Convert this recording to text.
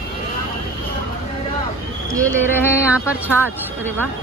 ये ले रहे हैं यहाँ पर छाछ। अरे वाह।